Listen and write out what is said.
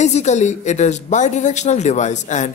Basically, it is bidirectional device and